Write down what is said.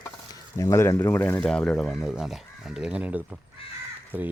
ഞങ്ങൾ രണ്ടിനും കൂടെയാണ് രാവിലെ ഇവിടെ വന്നത്. ആണ്ടെ കണ്ടില്ലേ എങ്ങനെയുണ്ട് ഇപ്പോൾ?